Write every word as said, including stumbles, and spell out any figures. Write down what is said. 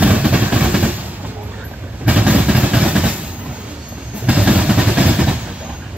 (no speech)